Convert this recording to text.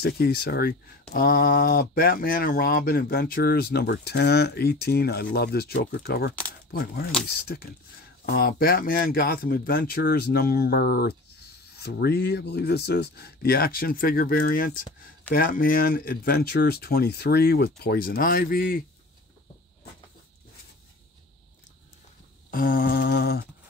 Sticky, sorry. Batman and Robin Adventures, number 10, 18. I love this Joker cover. Boy, why are they sticking? Batman Gotham Adventures, number 3, I believe this is. The action figure variant. Batman Adventures 23 with Poison Ivy.